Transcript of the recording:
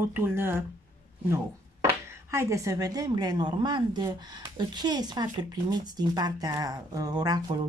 Tarotul nou. Haideți să vedem, Lenormand, ce sfaturi primiți din partea oracolului.